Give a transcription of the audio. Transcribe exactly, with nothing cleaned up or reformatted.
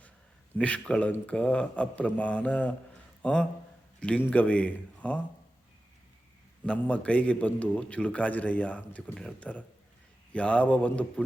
ನಿಷ್ಕಳಂಕ ಅಪ್ರಮಾಣ ಲಿಂಗವೇ ನಮ್ಮ ಕೈಗೆ ಬಂದು ಚುಳುಕಾಜಿರಯ್ಯ ಅಂತಕೊಂಡು ಹೇಳ್ತಾರೆ. ಯಾವ ಒಂದು ಪುಣ್ಯ.